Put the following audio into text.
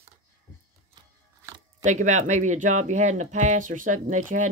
Think about maybe a job you had in the past or something that you had